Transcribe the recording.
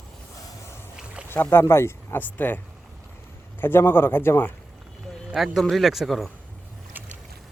সাবধান ভাই, আস্তে খাজামা করো, খাজামা একদম রিল্যাক্সে করো।